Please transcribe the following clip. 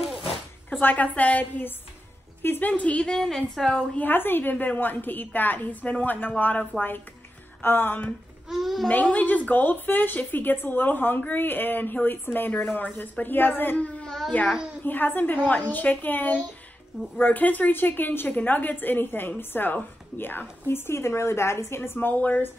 Because like I said, he's been teething, and so he hasn't even been wanting to eat that. He's been wanting a lot of like, mainly just goldfish if he gets a little hungry, and he'll eat some mandarin oranges. But he hasn't, yeah, he hasn't been wanting chicken, rotisserie chicken, chicken nuggets, anything. So yeah, he's teething really bad. He's getting his molars.